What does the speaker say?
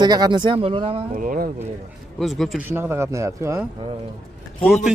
Qatnasa ham bo'laveradimi? Bo'laveradi, bo'laveradi. O'zi ko'pchilik shunaqada qatnayapti-ku, ha? To'rtinchi.